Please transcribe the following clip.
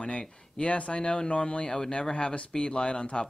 Yes, I know normally I would never have a speed light on top